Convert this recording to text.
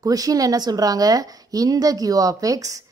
கொஷினில் என்ன சொல்கிறாங்க? இந்த q of x.